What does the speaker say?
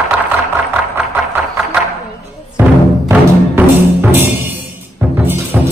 (no speech)